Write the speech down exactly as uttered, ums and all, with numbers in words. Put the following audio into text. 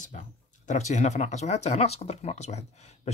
سبعة. ضربتي هنا في ناقص واحد، حتى هنا خصك تضرب في ناقص واحد. باش.